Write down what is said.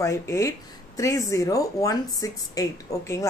5830168, ஓகேங்களா?